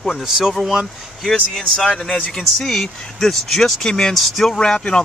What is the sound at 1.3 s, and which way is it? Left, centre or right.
Speech, centre.